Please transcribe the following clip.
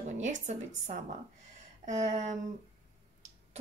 Nie chcę być sama.